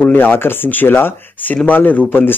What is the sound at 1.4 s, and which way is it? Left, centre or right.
Speech, left.